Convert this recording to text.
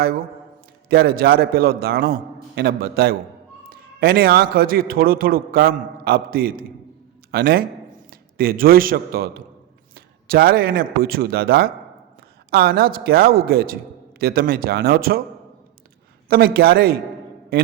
આવ્યો ત્યારે જ્યારે પેલો દાણો એને બતાવ્યો, એની આંખ હજી થોડું થોડું કામ આપતી હતી અને તે જોઈ શકતો હતો. જ્યારે એને પૂછ્યું, દાદા, આ અનાજ ક્યાં ઉગે છે તે તમે જાણો છો? તમે ક્યારેય?